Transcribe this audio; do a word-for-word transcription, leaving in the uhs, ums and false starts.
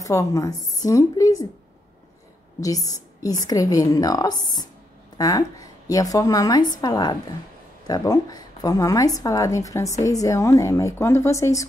Forma simples de escrever nós, tá? E a forma mais falada, tá bom? A forma mais falada em francês é on est, mas quando você